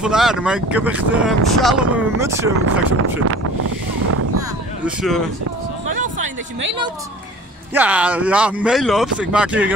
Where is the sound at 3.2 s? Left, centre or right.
Right.